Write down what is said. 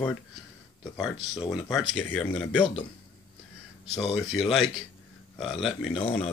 The parts. So when the parts get here, I'm going to build them. So if you like, let me know and I'll